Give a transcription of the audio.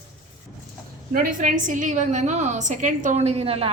ನೋಡಿ ಫ್ರೆಂಡ್ಸ್, ಇಲ್ಲಿ ಇವಾಗ ನಾನು ಸೆಕೆಂಡ್ ತೊಗೊಂಡಿದ್ದೀನಲ್ಲ.